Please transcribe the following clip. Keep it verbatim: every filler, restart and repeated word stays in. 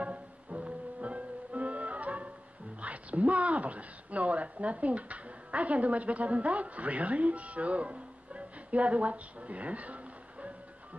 Why, it's marvelous. No, that's nothing. I can do much better than that. Really? Sure. You have a watch? Yes.